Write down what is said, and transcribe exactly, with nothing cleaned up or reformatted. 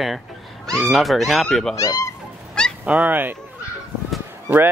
He's not very happy about it. All right. Red.